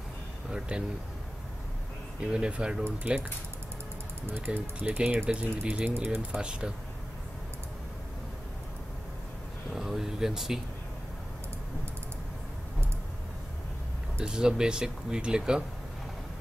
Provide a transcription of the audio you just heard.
Or 10. Even if I don't click, I can clicking, it is increasing even faster. You can see this is a basic cookie clicker.